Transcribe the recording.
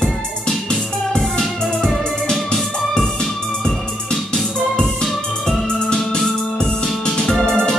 (no speech)